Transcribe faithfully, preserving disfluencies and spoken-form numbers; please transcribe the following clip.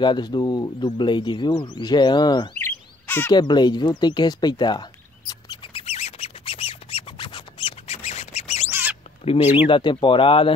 Do, do Blade, viu? Jean, isso aqui é Blade, viu? Tem que respeitar. Primeirinho da temporada.